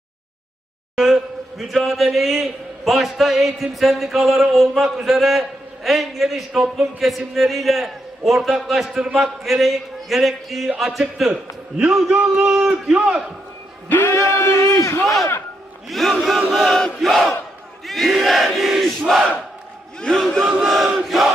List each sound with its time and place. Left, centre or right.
0.9 s a man's voice: centre
13.9 s a man's voice: left
15.0 s a man's voice: centre
17.8 s crowd: centre
20.0 s battle cry: centre
20.6 s a man's voice: centre